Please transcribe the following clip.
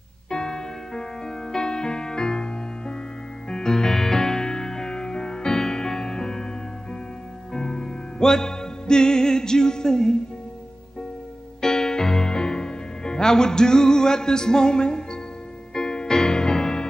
What did you think I would do at this moment?